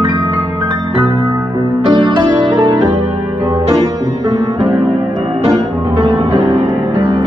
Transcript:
(no speech)